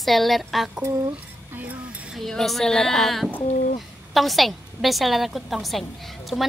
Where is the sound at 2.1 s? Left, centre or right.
Centre.